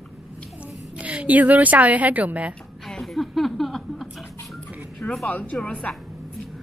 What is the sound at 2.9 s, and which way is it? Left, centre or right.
Speech, centre.